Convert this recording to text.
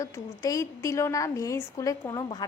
তুলতেই দিল না মেয়ে স্কুলে কোনোভাবে।